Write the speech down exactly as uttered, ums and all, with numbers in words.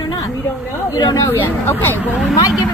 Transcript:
Or not? We don't know. You don't know yet. Okay, well, we might give it.